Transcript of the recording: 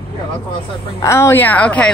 Yeah, that's why I said bring Oh, yeah, okay.